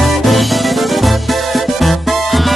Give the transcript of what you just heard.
(no speech)